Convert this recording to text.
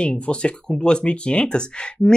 Você fica com 2.500,